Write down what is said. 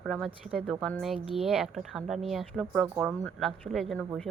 তারপর আমার ছেলে দোকানে গিয়ে একটা ঠান্ডা নিয়ে আসলো, পুরো গরম লাগছিলো, এই জন্য বসে।